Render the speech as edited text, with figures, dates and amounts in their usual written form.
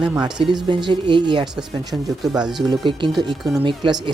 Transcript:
Mercedes বেঞ্জের এই air suspension যুক্ত বাসগুলোকে কিন্তু ইকোনমিক ক্লাস।